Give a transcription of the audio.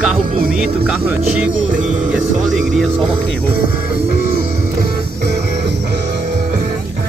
Carro bonito, carro antigo e é só alegria, só rock and roll.